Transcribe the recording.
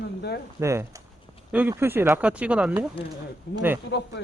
네. 여기 표시 라카 찍어놨네요? 네, 구멍을 뚫었어요.